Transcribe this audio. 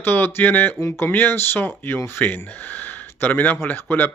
Todo tiene un comienzo y un fin. Terminamos la escuela.